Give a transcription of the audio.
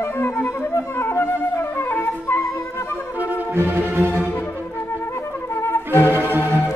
(no speech)